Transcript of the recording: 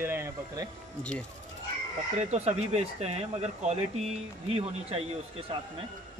रहे हैं बकरे। जी। बकरे तो सभी बेचते हैं, मगर क्वालिटी भी होनी चाहिए उसके साथ में।